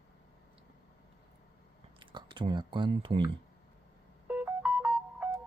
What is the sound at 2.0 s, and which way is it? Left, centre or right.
Speech, right.